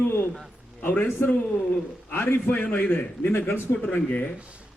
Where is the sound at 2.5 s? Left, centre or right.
Left.